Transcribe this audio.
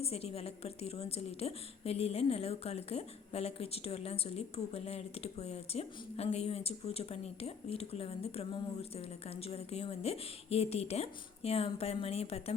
சரி விளக்கு படுத்திடுவோன்னு சொல்லிட்டு வெளியில் நிலவுக்காலுக்கு விளக்கு வச்சுட்டு வரலான்னு சொல்லி பூவெல்லாம் எடுத்துகிட்டு போயாச்சு. அங்கேயும் வச்சு பூஜை பண்ணிவிட்டு வீட்டுக்குள்ளே வந்து பிரம்ம முகூர்த்த விளக்கு 5 விளக்கையும் வந்து ஏற்றிட்டேன். மணியை பார்த்தா.